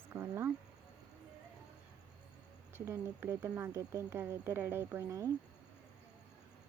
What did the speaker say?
చేసుకోవాలా. చూడండి, ఇప్పుడైతే మాకైతే ఇంకా అవైతే రెడీ అయిపోయినాయి.